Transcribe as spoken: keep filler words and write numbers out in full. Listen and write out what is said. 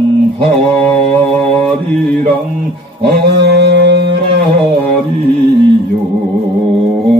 아리랑 아라리요.